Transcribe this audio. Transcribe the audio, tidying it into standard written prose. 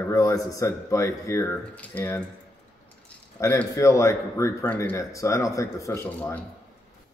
I realized it said bite here, and I didn't feel like reprinting it, so I don't think the fish will mind.